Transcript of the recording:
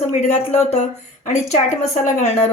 मीठ घातलं होतं आणि चाट मसाला घालणार.